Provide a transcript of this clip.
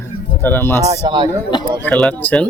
তারা মাছ খেলাচ্ছেন।